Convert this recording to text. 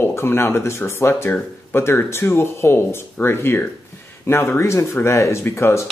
Coming out of this reflector, but there are two holes right here. Now the reason for that is because